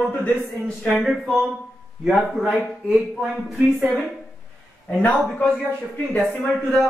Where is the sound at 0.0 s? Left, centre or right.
Centre.